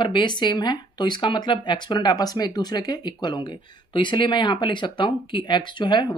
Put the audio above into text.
पर base same है तो इसका मतलब एक्सपोनेंट आपस में एक दूसरे के इक्वल होंगे। तो इसलिए मैं यहाँ पर लिख सकता हूँ कि x जो है।